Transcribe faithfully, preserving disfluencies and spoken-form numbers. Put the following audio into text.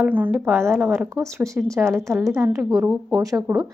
నుండి పాదాల వరకు స్పృశించాలి. తల్లి, తండ్రి, గురువు, పోషకుడు.